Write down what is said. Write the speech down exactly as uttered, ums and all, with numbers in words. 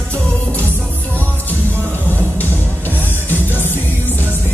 Com sua forte mão e das cinzas.